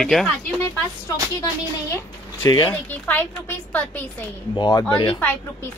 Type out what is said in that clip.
ठीक है, दिखाती हूँ, मेरे पास स्टॉक की कमी नहीं है। ठीक है, देखिए 5 रुपीज पर पीस है ये। बहुत बढ़िया। 5 रुपीज।